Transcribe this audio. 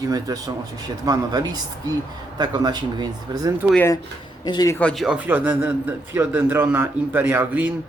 Widzimy też są oczywiście dwa nowe listki, tak ona się mniej więcej prezentuje. Jeżeli chodzi o Philodendrona Imperial Green,